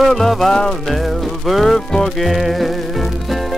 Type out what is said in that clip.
Love I'll never forget.